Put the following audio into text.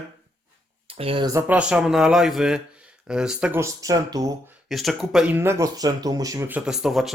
Zapraszam na live'y z tego sprzętu. Jeszcze kupę innego sprzętu musimy przetestować.